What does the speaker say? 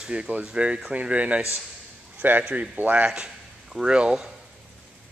This vehicle is very clean, very nice factory black grille.